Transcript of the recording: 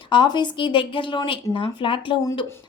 ఆఫీస్కి దగ్గరలోనే నా ఫ్లాట్లో ఉండు.